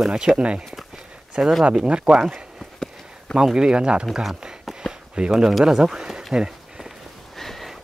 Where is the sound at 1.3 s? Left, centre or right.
Right.